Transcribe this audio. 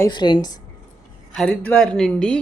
hi friends, Haridwar నుండి